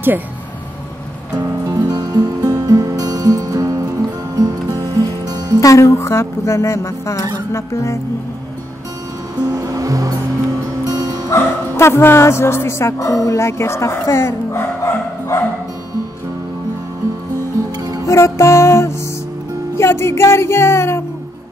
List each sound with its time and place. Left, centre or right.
1.9 s music: right
5.6 s speech: left
9.4 s music: right
11.2 s speech: left
18.0 s music: left